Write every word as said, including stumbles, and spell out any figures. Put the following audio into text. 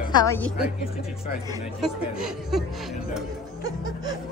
How are you? I used to teach science, but I teach Spanish. And, uh,